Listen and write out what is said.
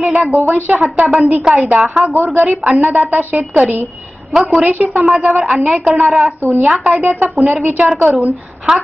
गोवंश हत्याबंदी कायदा हा गोरगरीब अन्नदाता शेतकरी व कुरेशी समाजावर अन्याय करणारा असून या कायद्याचा पुनर्विचार करून हा.